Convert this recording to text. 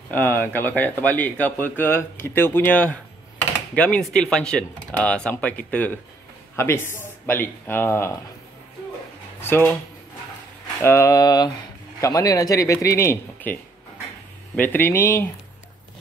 Kalau kayak terbalik ke apa ke, kita punya Garmin still function sampai kita habis balik. So kat mana nak cari bateri ni? Okey. Bateri ni.